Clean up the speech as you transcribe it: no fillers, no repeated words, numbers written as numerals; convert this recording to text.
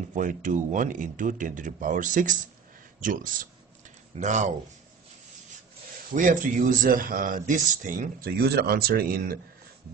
0.21 into 10 to the power 6 joules. Now we have to use this thing. So use the answer in.